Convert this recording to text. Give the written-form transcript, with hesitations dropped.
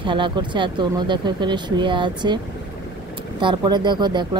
খেলা করছে। আর তনু দেখো এখানে শুয়ে আছে। তারপরে দেখো দেখলাম।